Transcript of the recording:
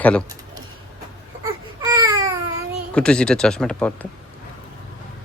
খেলো। কুটুসিটা চশমাটা পরতো।